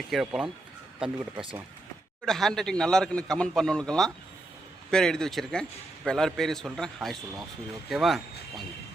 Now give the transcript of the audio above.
கீழே போகலாம், தம்பி கூட பேசலாம். என்னோட ஹேண்ட் ரைட்டிங் நல்லா இருக்குன்னு கமெண்ட் பண்ணவங்களுக்கெல்லாம் பேர் எழுதி வச்சுருக்கேன். இப்போ எல்லோரும் பேரையும் சொல்கிறேன், ஹாய் சொல்லுவோம். சரி, ஓகேவா? வாங்க.